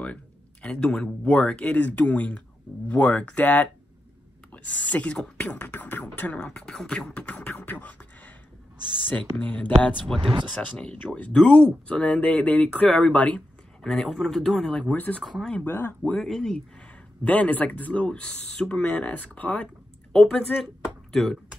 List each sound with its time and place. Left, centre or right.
0.0 s a sound: left
0.9 s speech: centre
13.8 s speech: centre
15.2 s speech: centre
15.6 s speech: left
16.2 s speech: centre
17.2 s speech: left
20.1 s speech: centre
20.5 s speech: centre
21.1 s speech: centre